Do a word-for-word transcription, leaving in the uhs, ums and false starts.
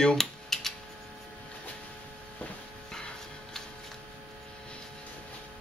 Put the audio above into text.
You.